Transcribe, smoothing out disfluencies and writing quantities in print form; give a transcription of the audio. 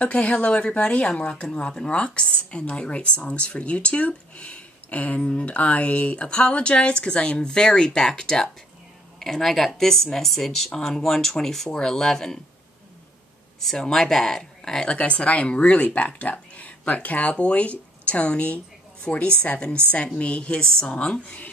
Okay, hello everybody. I'm Rockin' Robin Rocks, and I write songs for YouTube. And I apologize because I am very backed up. And I got this message on 1/24/11. So my bad. Like I said, I am really backed up. But Cowboy Tony 47 sent me his song.